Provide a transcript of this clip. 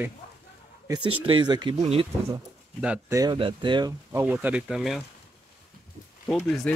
Esses três aqui bonitos, ó. Da Tel, da Tel. Ó o outro ali também, ó. Todos